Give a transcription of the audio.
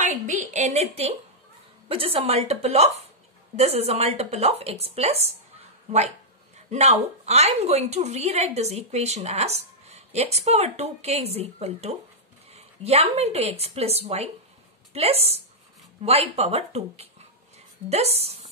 Might be anything which is a multiple of, this is a multiple of x plus y. Now I am going to rewrite this equation as x power 2k is equal to m into x plus y plus y power 2k. This